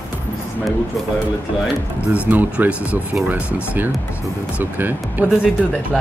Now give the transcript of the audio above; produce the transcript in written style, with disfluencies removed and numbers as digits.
This is my ultraviolet light. There's no traces of fluorescence here, so that's okay. What does it do, that light?